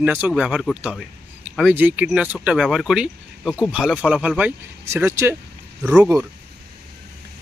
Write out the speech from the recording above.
কীটনাশক ব্যবহার করতে হবে। আমি যেই কীটনাশকটা ব্যবহার করি এবং খুব ভালো ফলাফল পাই সেটা হচ্ছে রোগর।